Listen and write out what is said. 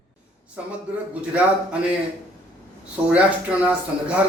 સમગ્ર ગુજરાત અને સૌરાષ્ટ્રના શણગાર.